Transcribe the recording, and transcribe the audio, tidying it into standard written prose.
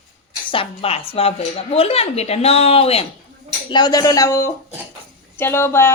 શાબાશ, વાહ ભાઈ વાહ. બોલવાનું બેટા, 9 એમ. લાવો દડો લાવો. ચલો ભાઈ.